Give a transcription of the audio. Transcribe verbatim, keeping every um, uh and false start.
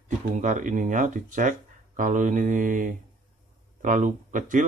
Dibongkar ininya, dicek kalau ini terlalu kecil.